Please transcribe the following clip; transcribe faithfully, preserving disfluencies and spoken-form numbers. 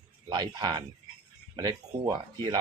ไหลผ่าน เมล็ดคั่วที่เรา